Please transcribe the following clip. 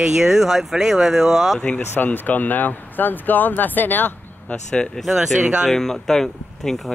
You, hopefully, wherever you are. I think the sun's gone now. Sun's gone, that's it now. That's it. It's Not going to see the gun. Gloom. I don't think I